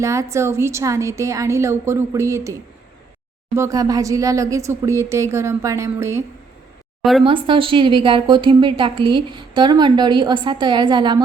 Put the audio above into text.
चवही छान येते आणि लवकर उकळी येते. बघा, भाजीला लगेच उकळी येते गरम पाण्यामुळे. वर मस्त अशी हिरवीगार कोथिंबीर टाकली. तर मंडळी, असा तयार झाला.